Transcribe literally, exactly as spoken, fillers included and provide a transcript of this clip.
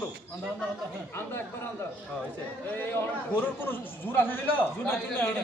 আন্দা আন্দা আন্দা আন্দা একবার আন্দা। হ্যাঁ, হইছে। গরুর কোনো জোর আছে হইলো? জোর।